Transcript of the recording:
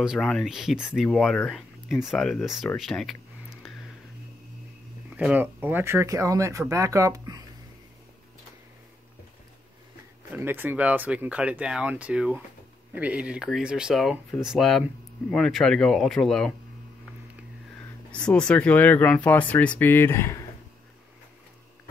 Goes around and heats the water inside of this storage tank. Got an electric element for backup. Got a mixing valve so we can cut it down to maybe 80 degrees or so for the slab. I want to try to go ultra low. This little circulator, Grundfos 3-speed.